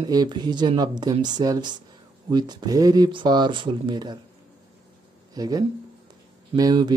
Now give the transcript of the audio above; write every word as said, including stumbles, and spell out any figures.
A vision of themselves with very powerful mirror. Again, may we be.